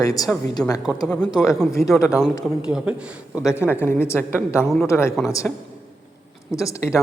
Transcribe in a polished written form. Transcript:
ইচ্ছা video make করতে পারবেন। তো এখন ভিডিওটা ডাউনলোড করবেন কীভাবে? তো দেখেন এখানে নিচে একটা ডাউনলোডের আইকন আছে, জাস্ট এই।